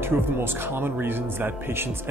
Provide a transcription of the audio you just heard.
Two of the most common reasons that patients